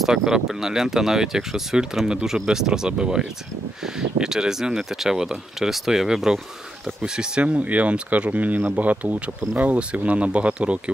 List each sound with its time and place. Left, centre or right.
0.0 s speech: centre